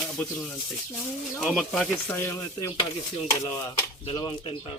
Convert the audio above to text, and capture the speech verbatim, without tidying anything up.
Abutin mo lang, te. Nahulog. Oh, mag-package tayo. Ito yung package yung dalawa. Dalawang ten thousand.